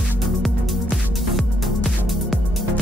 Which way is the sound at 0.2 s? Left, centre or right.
Centre.